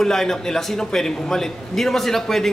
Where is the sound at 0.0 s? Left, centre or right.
Centre.